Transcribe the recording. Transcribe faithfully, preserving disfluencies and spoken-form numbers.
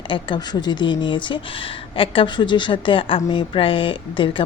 এক কাপ সুজি দিয়ে নিয়েছি। এক কাপ সুজির সাথে আমি প্রায় দেড় কাপ।